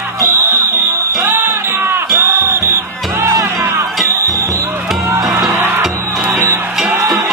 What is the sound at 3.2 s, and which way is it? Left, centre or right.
Music, right.